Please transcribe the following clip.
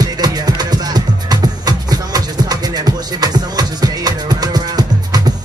Nigga you heard about. Someone just talking that bullshit, man. Someone just gave you the runaround.